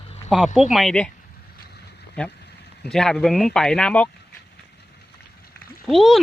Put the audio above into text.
พอปลูกใหม่เด้ ครับผมจะหาไปเบิ่งมุ้งไปน้ำออก พูน